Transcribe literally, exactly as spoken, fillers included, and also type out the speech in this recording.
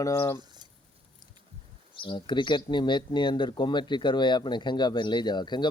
પણ ક્રિકેટની મેચની અંદર કોમેન્ટ્રી કરવા આપણે ખેંગાભાઈને લઈ જવા. ખેંગા.